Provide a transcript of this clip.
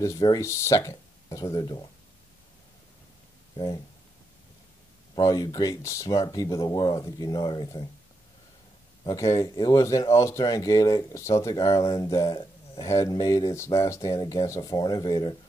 This very second. That's what they're doing. Okay? For all you great, smart people of the world, I think you know everything. Okay, it was in Ulster and Gaelic, Celtic Ireland that had made its last stand against a foreign invader.